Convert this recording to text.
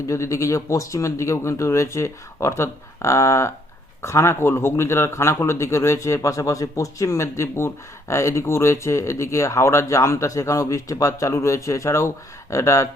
যদি দেখি যে পশ্চিমের দিকেও কিন্তু রয়েছে, অর্থাৎ খানাকোল, হুগলি জেলার খানাকোলের দিকে রয়েছে। এর পাশাপাশি পশ্চিম মেদিনীপুর এদিকেও রয়েছে। এদিকে হাওড়ার যে আমতা সেখানেও বৃষ্টিপাত চালু রয়েছে। এছাড়াও এটা